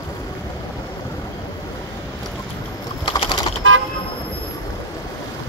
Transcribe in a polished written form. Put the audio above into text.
(no speech)